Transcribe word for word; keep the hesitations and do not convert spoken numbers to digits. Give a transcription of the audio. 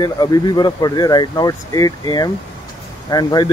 अभी भी बर्फ़ पड़ रही है। Right now it's eight A M and भाई।